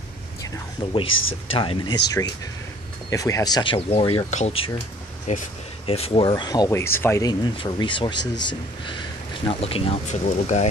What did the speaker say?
You know, the wastes of time in history. If we have such a warrior culture, if we're always fighting for resources and not looking out for the little guy.